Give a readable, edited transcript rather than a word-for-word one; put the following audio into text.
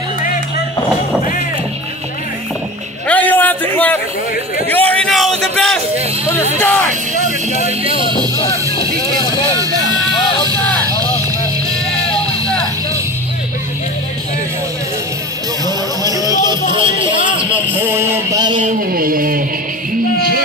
Hey, you don't have to clap. You already know it was the best from the start. The winner of the Fred Barnes Memorial Battle Royal.